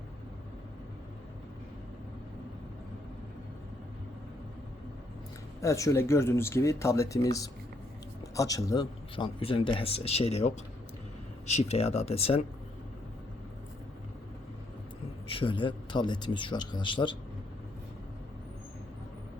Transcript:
Evet, şöyle gördüğünüz gibi tabletimiz açıldı. Şu an üzerinde şey de yok. Şifre ya da desen. Şöyle tabletimiz şu arkadaşlar.